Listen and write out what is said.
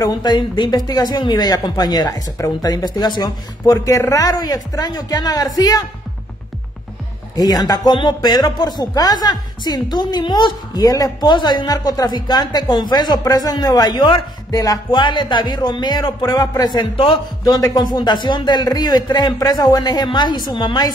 Pregunta de investigación, mi bella compañera. Esa es pregunta de investigación, porque es raro y extraño que Ana García, ella anda como Pedro por su casa, sin tus ni mus, y es la esposa de un narcotraficante confeso preso en Nueva York, de las cuales David Romero pruebas presentó, donde con Fundación del Río y tres empresas ONG más y su mamá y